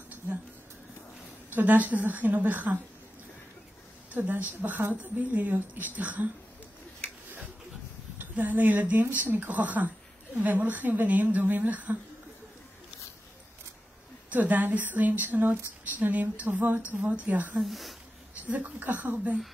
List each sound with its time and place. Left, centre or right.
1.5 s speech: right
4.1 s a woman's voice: right
8.2 s speech: right
14.3 s speech: right
17.6 s speech: centre
18.5 s speech: right